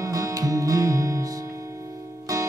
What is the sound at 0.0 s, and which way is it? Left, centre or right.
Music, right.